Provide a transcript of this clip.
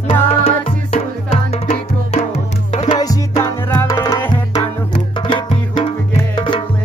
ناچی سلطان بیکو بوس۔ غیژی تان راوے ہیتان ہوپ گیتی ہوپ گیتی۔